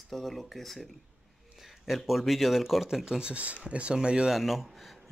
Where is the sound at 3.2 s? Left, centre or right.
Right.